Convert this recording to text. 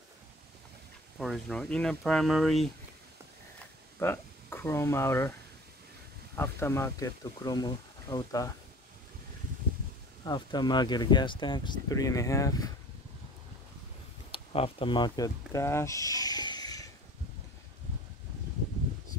Original inner primary, but chrome outer, aftermarket chrome outer, aftermarket gas tanks 3.5, aftermarket dash.